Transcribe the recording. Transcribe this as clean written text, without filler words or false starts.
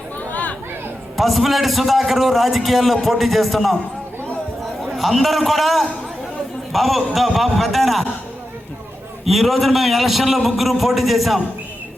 పసుపులేటి సుధాకరు రాజకీయాల్లో పోటీ చేస్తున్నాం. అందరూ కూడా బాబు బాబు పెద్దాయన, ఈ రోజు మేము ఎలక్షన్లో ముగ్గురు పోటీ చేశాం.